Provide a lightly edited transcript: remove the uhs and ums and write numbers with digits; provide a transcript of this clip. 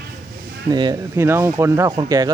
นี่พี่น้องคนเฒ่าคนแก่ก็